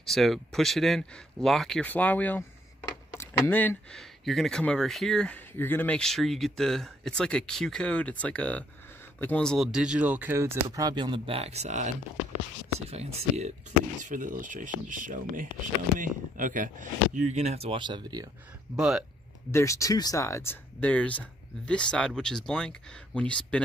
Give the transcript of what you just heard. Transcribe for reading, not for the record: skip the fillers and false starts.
So push it in, lock your flywheel, and then you're gonna come over here. You're gonna make sure you get the, it's like a Q code. It's like one of those little digital codes that'll probably be on the back side. Let's see if I can see it, please, for the illustration. Just show me, show me. Okay, you're gonna have to watch that video. But there's two sides. There's this side, which is blank. When you spin